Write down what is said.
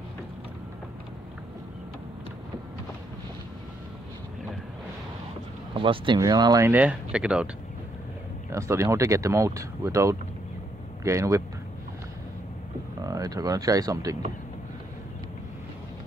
Yeah. Have a stingray on the line there. Check it out. I'm studying how to get them out without getting whipped. Alright, I'm gonna try something.